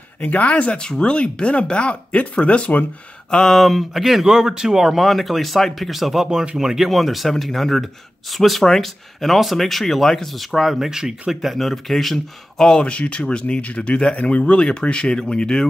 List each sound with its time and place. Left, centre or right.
0.2 s speech: left
3.3 s speech: centre
5.0 s speech: centre
6.9 s speech: centre
11.5 s speech: centre
12.8 s speech: left